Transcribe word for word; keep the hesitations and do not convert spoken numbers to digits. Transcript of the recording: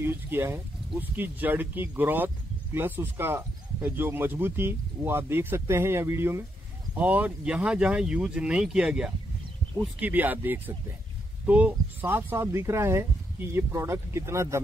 Use किया है उसकी जड़ की ग्रोथ प्लस उसका जो मजबूती वो आप देख सकते हैं यह वीडियो में, और यहाँ जहाँ यूज नहीं किया गया उसकी भी आप देख सकते हैं। तो साफ साफ दिख रहा है कि ये प्रोडक्ट कितना दम।